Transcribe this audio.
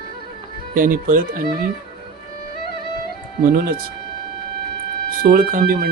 यांनी परत आणली. म्हणूनच सोळखांबी.